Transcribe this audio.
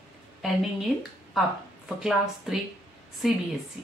Ending in up for class 3 CBSE.